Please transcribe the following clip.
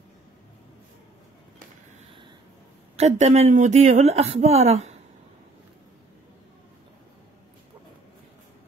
قدم المذيع الأخبار.